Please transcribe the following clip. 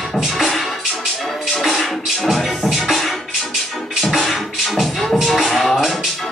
Nice.